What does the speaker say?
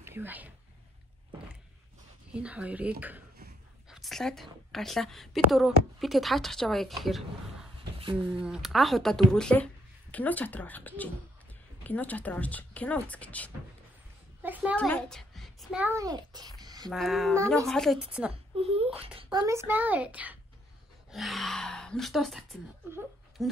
Юу вэ? Энэ хоёрыг хувцаслаад гарлаа. Би дөрөв би тэгээд хаачих яваа гэхээр анх удаа дөрвүүлээ. Кино театр орох гэж байна. Кино театр орж кино үзэх гэж байна. Smell it. Smell it. Вау, миний охин хоолоо идсэн үү? Mommy, smell it. Вау, үнэртэй ус цацсан юм уу?